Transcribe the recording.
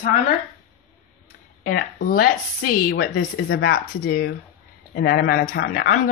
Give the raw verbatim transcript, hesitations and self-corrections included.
Timer, and let's see what this is about to do in that amount of time. Now I'm